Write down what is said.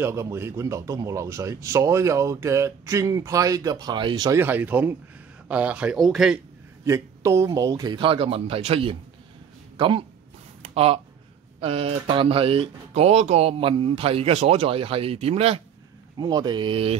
有嘅煤氣管道都冇漏水，所有嘅 drain pipe 嘅排水系統係 OK，亦都冇其他嘅問題出現。咁啊，但係嗰個問題嘅所在係點呢？咁我哋。